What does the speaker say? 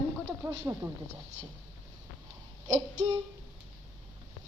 আমি কটা প্রশ্ন তুলতে চাচ্ছি। একটি।